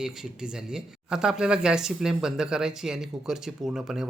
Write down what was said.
एक शिट्टी झाली आहे. आता आपल्याला गॅसची फ्लेम बंद करायची आणि कुकरची पूर्णपणे.